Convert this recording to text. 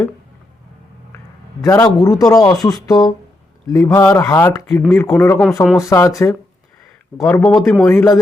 যারা গুরুতর অসুস্থ, লিভার, হার্ট, কিডনির কোনো রকম সমস্যা আছে, গর্ভবতী মহিলাদের।